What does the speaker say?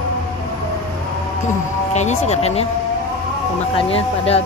Kayaknya sih keren ya pemakannya pada.